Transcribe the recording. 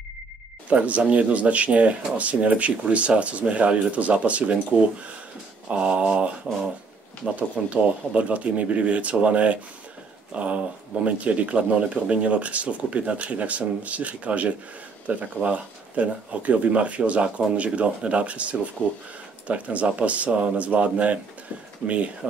Tak za mě jednoznačně asi nejlepší kulisa, co jsme hráli letos zápasy venku, a na to konto oba dva týmy byly vyhecované. A v momentě, kdy Kladno neproměnilo přesilovku 5-3, tak jsem si říkal, že to je taková ten hokejový Murphyho zákon, že kdo nedá přesilovku, tak ten zápas nezvládne. My